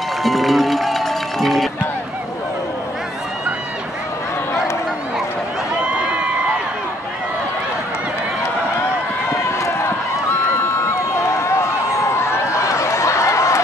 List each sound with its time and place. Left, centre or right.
0.2 s music: centre
9.3 s run: left
11.1 s a sound: left